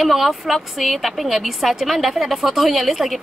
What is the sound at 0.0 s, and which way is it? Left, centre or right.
A woman's voice, centre.